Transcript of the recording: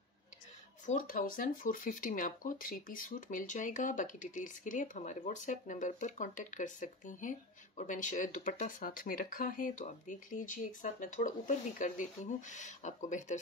4450 में आपको 3 piece suit मिल जाएगा। बाकी डिटेल्स के लिए आप हमारे व्हाट्सएप नंबर पर कांटेक्ट कर सकती हैं। और मैंने शायद दुपट्टा साथ में रखा है तो आप देख लीजिए एक साथ। मैं थोड़ा ऊपर भी कर देती हूँ, आपको बेहतर।